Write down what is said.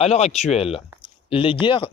À l'heure actuelle, les guerres